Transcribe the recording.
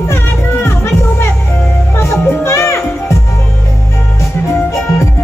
ตาลน่ะมันดูแบบเหมาะกับคุณป้า